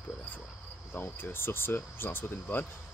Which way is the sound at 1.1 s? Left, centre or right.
Left.